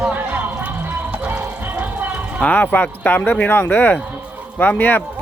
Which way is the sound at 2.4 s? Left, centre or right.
Left.